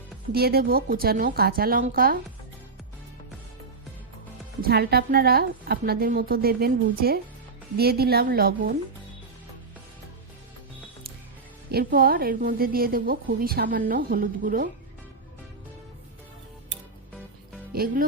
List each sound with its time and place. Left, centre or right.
0.3 s a woman's voice: right
4.6 s a woman's voice: right
11.7 s a woman's voice: right
17.7 s speech: right